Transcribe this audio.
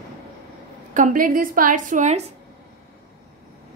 Complete this part, students.